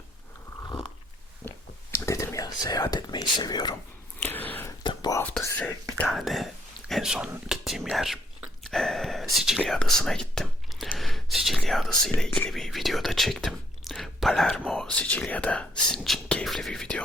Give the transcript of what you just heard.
Dedim ya, seyahat etmeyi seviyorum. Tabi bu hafta size bir tane de en son gittiğim yer Sicilya Adası'na gittim. Sicilya Adası ile ilgili bir video da çektim. Palermo, Sicilya'da sizin için keyifli bir video.